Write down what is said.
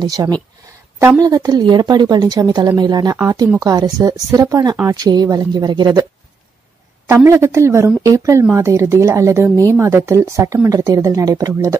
பழனிசாமி. தமிழகத்தில் எடப்பாடி பழனிசாமி தலைமையிலான அதிமுக அரசு சிறப்பான ஆட்சியை வழங்கி வருகிறது. தமிழகத்தில் வரும் ஏப்ரல் மாத இறுதியில் அல்லது மே மாதத்தில் சட்டமன்ற தேர்தல் நடைபெறவுள்ளது.